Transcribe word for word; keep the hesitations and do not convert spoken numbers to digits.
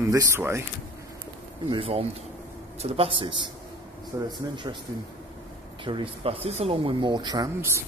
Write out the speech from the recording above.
This way, we move on to the buses. So there's some interesting Keris buses along with more trams.